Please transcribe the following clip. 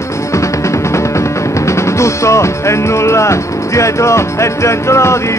Tutto e nulla, dietro e dentro di